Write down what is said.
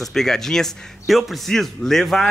Pegadinhas, eu preciso levar